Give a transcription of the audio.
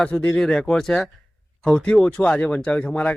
સુધીની રેકોર્ડ છે, સૌથી ઓછું આજે વંચાયું છે. અમારા.